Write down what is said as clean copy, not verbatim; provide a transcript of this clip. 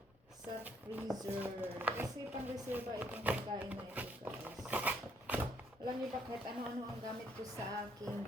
Sa freezer. Kasi pang-reserva itong pagkain na ito, guys. Alam niyo ba, kahit ano-ano ang gamit ko sa aking